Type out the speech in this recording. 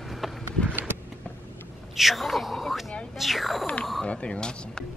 Oh, that thing is awesome.